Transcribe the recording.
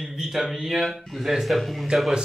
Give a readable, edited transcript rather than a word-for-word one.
In vita mia. Cos'è sta punta qua?